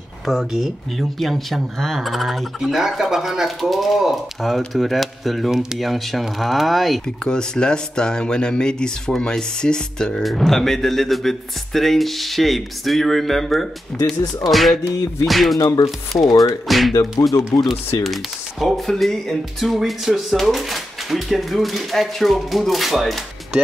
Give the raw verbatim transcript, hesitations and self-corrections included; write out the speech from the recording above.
Pogi, Lumpiang Shanghai. Kinakabahan ako! How to wrap the Lumpiang Shanghai? Because last time when I made this for my sister, I made a little bit strange shapes. Do you remember? This is already video number four in the Budol Budol series. Hopefully in two weeks or so, we can do the actual Budol fight.